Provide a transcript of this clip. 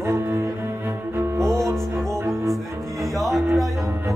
Poczuło muzyki, jak grają.